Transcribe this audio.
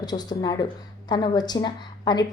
చూస్తున్నాడు. తను వచ్చిన పని.